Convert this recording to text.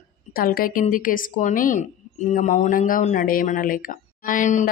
తలకాయ కిందికి వేసుకొని ఇంకా మౌనంగా ఉన్నాడు ఏమనలేక. అండ్.